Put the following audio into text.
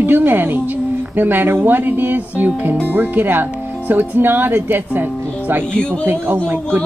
Do manage. No matter what it is, you can work it out. So it's not a death sentence like people think, oh my goodness.